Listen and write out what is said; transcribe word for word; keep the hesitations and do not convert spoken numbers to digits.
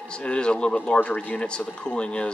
It is a little bit larger of a unit, so the cooling is.